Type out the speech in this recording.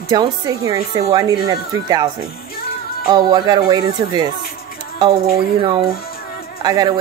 Don't sit here and say, well, I need another 3,000. Oh, well, I got to wait until this. Oh, well, you know, I got to wait.